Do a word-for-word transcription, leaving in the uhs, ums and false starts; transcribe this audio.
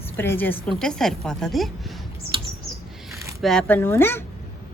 Spray చేసుకుంటే సరిపోతుంది. వేప నూనె.